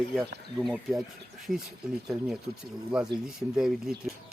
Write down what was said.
Я думав 5-6 літрів, ні, тут влазить 8-9 літрів.